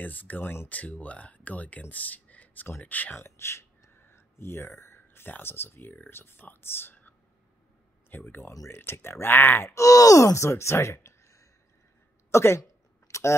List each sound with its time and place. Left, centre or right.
0.0 s speech: left
3.2 s speech: left
8.1 s speech: left
8.5 s speech: left
9.8 s a woman's voice: left
13.1 s a sound: left